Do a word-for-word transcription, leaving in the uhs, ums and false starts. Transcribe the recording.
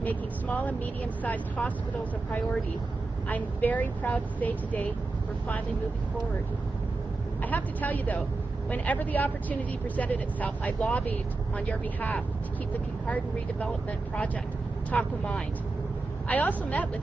Making small and medium-sized hospitals a priority, I'm very proud to say today we're finally moving forward. I have to tell you though, whenever the opportunity presented itself, I lobbied on your behalf to keep the Kincardine redevelopment project top of mind. I also met with